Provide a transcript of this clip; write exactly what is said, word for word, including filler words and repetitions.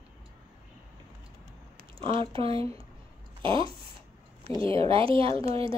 R prime F, do your righty algorithm.